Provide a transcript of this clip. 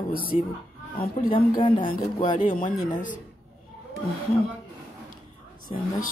Buzibu. Ompulira muganda wange gwali eyo mwannyinaze? Senga.